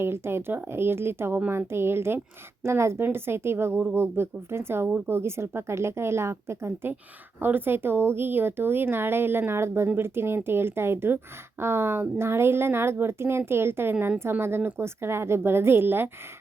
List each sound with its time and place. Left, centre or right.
0.0 s a woman's voice: right